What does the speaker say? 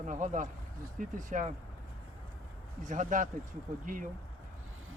Нагода зустрітися і згадати цю подію.